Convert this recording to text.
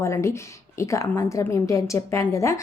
ఇక ఆ మంత్రం ఏమిటి అని చెప్పాను కదా.